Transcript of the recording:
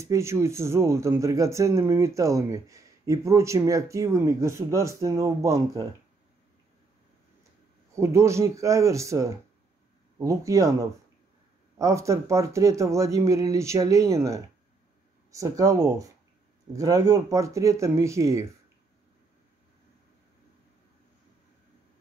Обеспечиваются золотом, драгоценными металлами и прочими активами Государственного банка. Художник аверса Лукьянов. Автор портрета Владимира Ильича Ленина Соколов. Гравер портрета Михеев.